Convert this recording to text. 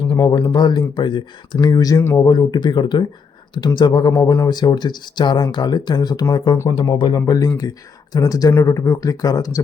तुमचा mobile number link पाहिजे. तर मी using mobile OTP करतो आहे. तर तुमचा बघा, मोबाईल नंबर शेवटचे चार अंक आले. त्यानुसार तुम्हाला कोणता mobile number link आहे. त्यानंतर generate OTP click करा. तुमच्या.